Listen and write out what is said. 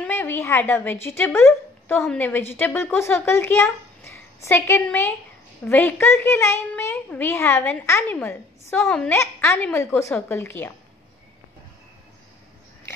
में we had a vegetable, तो हमने वेजिटेबल को सर्कल किया। सेकंड में व्हीकल के लाइन में we have an animal, so हमने एनिमल को सर्कल किया।